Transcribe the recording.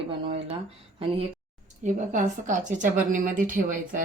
बनवायला. आणि हे बघा, असं काचेच्या बरणीमध्ये ठेवायचं.